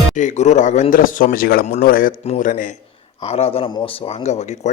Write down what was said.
ಶ್ರೀ ಗುರು ರಾಘವೇಂದ್ರ ಸ್ವಾಮೀಜಿಗಳ 353ನೇ ಆರಾಧನಾ ಮಹೋತ್ಸವ ಅಂಗವಾಗಿ.